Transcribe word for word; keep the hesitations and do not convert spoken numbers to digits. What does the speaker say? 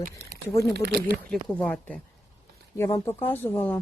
Сьогодні буду їх лікувати. Я вам показувала.